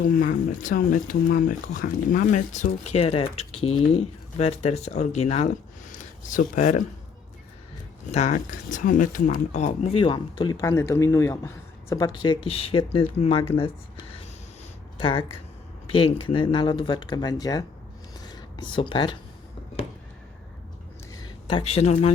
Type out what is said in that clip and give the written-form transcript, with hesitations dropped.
Mamy, co my tu mamy, kochani? Mamy cukiereczki Werther's Original. Super. Tak, co my tu mamy? O, mówiłam, tulipany dominują. Zobaczcie, jaki świetny magnes. Tak, piękny, na lodóweczkę będzie. Super. Tak się normalnie.